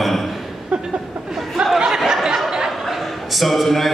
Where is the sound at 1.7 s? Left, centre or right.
Centre.